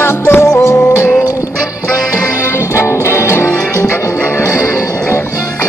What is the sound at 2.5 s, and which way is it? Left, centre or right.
Music, left.